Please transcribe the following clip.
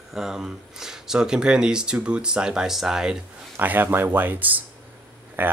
So comparing these two boots side by side, I have my whites at